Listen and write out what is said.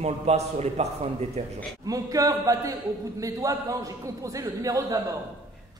Le pas sur les parfums de détergent. Mon cœur battait au bout de mes doigts quand j'ai composé le numéro de la mort.